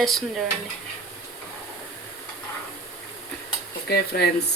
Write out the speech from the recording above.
వేస్తుంది చూడండి. Okay friends.